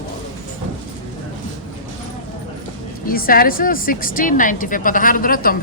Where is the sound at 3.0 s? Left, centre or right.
Left.